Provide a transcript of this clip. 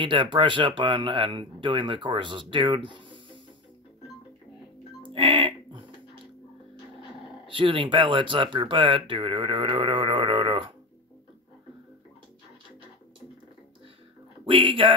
Need to brush up on doing the courses, dude. Shooting pellets up your butt. Do do do do do do do do. We got.